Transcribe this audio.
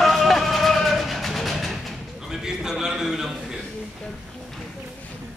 Prometiste hablarme de una mujer.